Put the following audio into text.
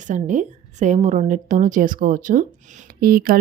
అండి. సేమ్ రెండింటితోనూ చేసుకోవచ్చు. ఈ.